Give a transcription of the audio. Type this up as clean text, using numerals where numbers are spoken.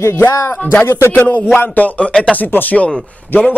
Ya yo estoy que no aguanto esta situación. Yo vengo.